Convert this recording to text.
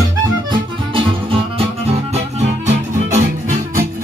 (no speech)